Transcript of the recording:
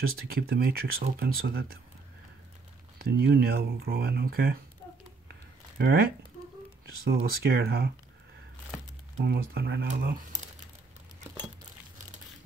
Just to keep the matrix open so that the new nail will grow in, okay? You alright? Just a little scared, huh? Almost done right now, though.